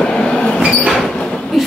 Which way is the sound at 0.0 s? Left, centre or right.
Centre.